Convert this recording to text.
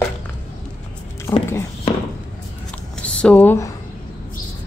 Okay, so.